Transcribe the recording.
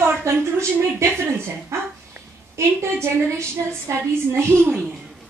और कंक्लूजन में डिफरेंस है। हाँ, इंटरजेनरेशनल स्टडीज नहीं हुई हैं।